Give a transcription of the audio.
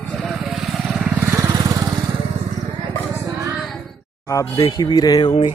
आप देख ही भी रहे होंगे।